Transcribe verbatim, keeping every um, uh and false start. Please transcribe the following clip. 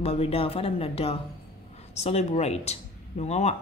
Bởi vì d phát âm là d. Celebrate, đúng không ạ?